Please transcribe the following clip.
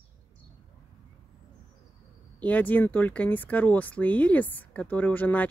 И один только низкорослый ирис, который уже начал.